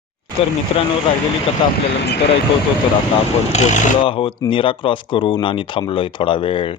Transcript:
तर मित्रांनो, राहिलेली कथा आपल्याला नंतर ऐकवतो. तर आता आपण पोचलो आहोत नीरा क्रॉस करून आणि थांबलोय थोडा वेळ.